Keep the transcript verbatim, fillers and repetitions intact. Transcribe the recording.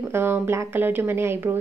Black colour जो मैंने eyebrows.